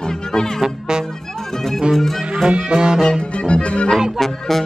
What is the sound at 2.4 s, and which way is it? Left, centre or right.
Music, right.